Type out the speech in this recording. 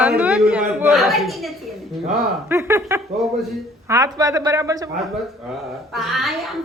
આવડતી નથી એને. હા, તો પછી. હાથ બાથ બરાબર છે? હાથ બાથ. હા. પણ આ આમ.